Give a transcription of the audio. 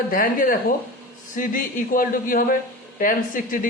ধ্যান দিয়ে দেখো, CD equal to কী হবে? Tan 60।